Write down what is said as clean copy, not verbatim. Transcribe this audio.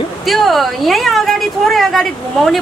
त्यो यहीँ अगाडि थोरै अगाडि घुमाउने।